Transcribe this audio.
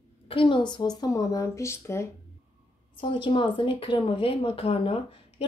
Kıymalı sos tamamen pişti. Son iki malzeme krema ve makarna.